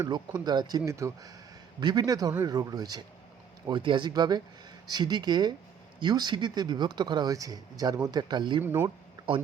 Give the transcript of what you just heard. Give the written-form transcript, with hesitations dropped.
লক্ষণ দ্বারা চিহ্নিত বিভিন্ন ধরনের রোগ রয়েছে। ঐতিহাসিকভাবে সিডিকে ইউসিডিতে বিভক্ত করা হয়েছে, যার মধ্যে একটা লিম্ফ নোড।